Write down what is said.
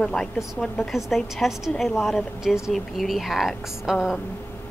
Would like this one because they tested a lot of Disney beauty hacks.